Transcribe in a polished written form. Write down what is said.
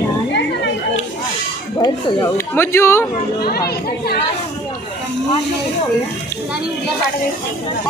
बैठ तो जाओ। मुज्जू।